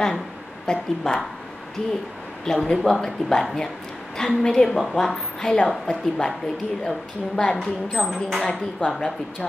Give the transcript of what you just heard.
การปฏิบัติที่เรานึกว่าปฏิบัติเนี่ยท่านไม่ได้บอกว่าให้เราปฏิบัติโดยที่เราทิ้งบ้านทิ้งช่องทิ้งหน้าที่ความรับผิดชอบ